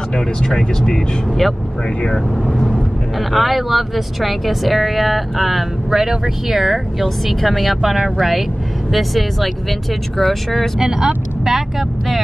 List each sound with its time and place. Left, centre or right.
0.6 s speech: left
2.3 s speech: centre
5.9 s speech: centre
10.8 s speech: right